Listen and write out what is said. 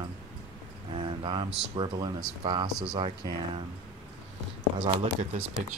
And I'm scribbling as fast as I can. As I look at this picture.